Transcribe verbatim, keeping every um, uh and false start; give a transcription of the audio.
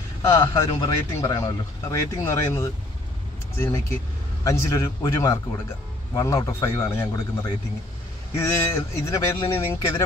ആ അതിനു മുമ്പ് റേറ്റിംഗ് പറയണമല്ലോ. റേറ്റിംഗ് എന്ന് പറയുന്നത് സിനിമയ്ക്ക് അഞ്ചിലൊരു ഒരു മാർക്ക് കൊടുക്കുക. One out of five ആണ് ഞാൻ കൊടുക്കുന്ന റേറ്റിംഗ്. ഇത് ഇതിന്റെ പേരിൽ ഇനി നിങ്ങൾക്കെതിരെ.